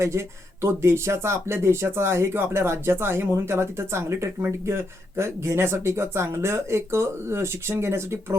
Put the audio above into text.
पाहिजे. तो देशाचा, आपल्या देशाचा आहे किंवा आपल्या राज्याचा आहे म्हणून त्याला तिथं चांगली ट्रीटमेंट घेण्यासाठी किंवा चांगलं एक शिक्षण घेण्यासाठी.